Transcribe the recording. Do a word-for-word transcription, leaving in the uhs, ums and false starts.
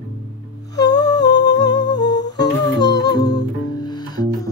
Ooh.